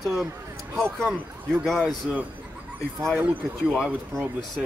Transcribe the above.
How come you guys, if I look at you, I would probably say